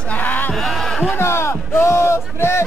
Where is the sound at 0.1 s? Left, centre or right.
Left.